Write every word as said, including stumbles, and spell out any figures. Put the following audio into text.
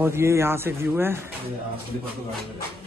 और ये यहाँ से व्यू है।